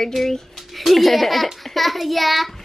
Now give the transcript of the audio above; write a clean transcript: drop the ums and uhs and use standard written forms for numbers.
Surgery. Yeah. Yeah.